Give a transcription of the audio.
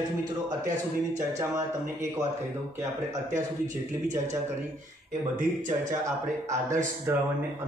મિત્રો, અત્યાર સુધીની ચર્ચામાં તમને એક વાત કહી દઉં કે આપણે અત્યાર સુધી જેટલી બી ચર્ચા કરી એ બધી જ ચર્ચા આપણે આદર્શ દ્રાવણને.